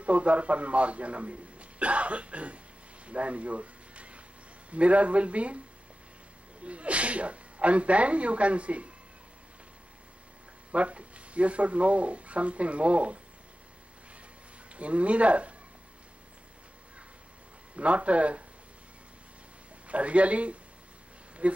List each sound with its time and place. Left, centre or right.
0.0 s a man's voice: right
3.1 s a sound: right
4.6 s a man's voice: right
6.6 s a man's voice: right
10.7 s a man's voice: right
14.8 s a man's voice: right
17.7 s a man's voice: right
19.9 s a man's voice: right